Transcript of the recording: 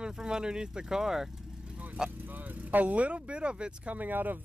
Coming from underneath the car. A little bit of it's coming out of